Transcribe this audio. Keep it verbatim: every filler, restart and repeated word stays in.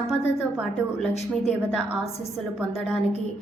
సంపదతో పాటు లక్ష్మీదేవత ఆశీస్సులు పొందడానికి.